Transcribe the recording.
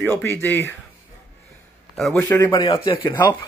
COPD. And I wish anybody out there can help.